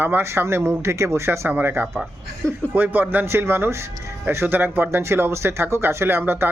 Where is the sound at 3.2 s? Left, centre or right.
Right.